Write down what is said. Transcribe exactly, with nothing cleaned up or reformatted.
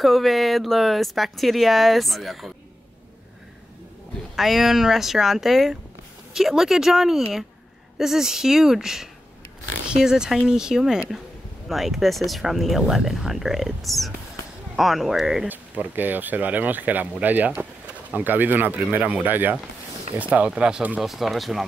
COVID, los bacterias. No había COVID. Hay un restaurante. He- Look at Johnny. This is huge. He is a tiny human. Like, this is from the eleven hundreds onward. Porque observaremos que la muralla, aunque ha habido una primera muralla, esta otra son dos torres, una.